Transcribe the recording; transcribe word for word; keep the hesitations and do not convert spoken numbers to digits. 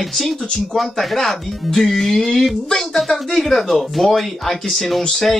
Ai centocinquanta gradi diventa tardigrado. Vuoi, anche se non sei